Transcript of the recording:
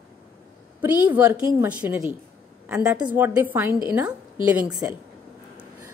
Pre-working machinery, and that is what they find in a living cell.